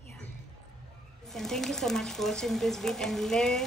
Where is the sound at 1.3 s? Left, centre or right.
Centre.